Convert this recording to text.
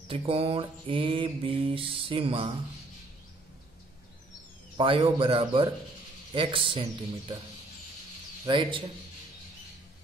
ત્રિકોણ એબીસીમાં પાયો બરાબર x centimetre, right છે.